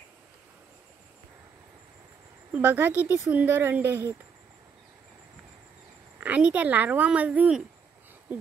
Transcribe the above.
बघा किती सुंदर अंडे आहेत आणि त्या लार्वामधून.